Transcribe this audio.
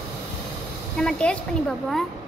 நம்ம டேஸ்ட் பண்ணி பார்ப்போம்.